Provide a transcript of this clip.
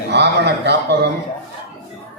ஆவண காப்பகம்.